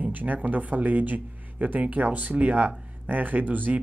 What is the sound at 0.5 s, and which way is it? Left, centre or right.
Speech, right.